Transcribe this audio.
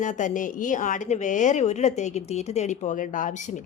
തന്നെ ഈ ആടിന് വേറെ ഒരിടത്തേക്കും തീറ്റ തേടി പോകേണ്ട ആവശ്യമില്ല.